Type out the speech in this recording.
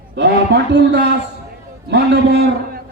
Batul Das, Manyabar.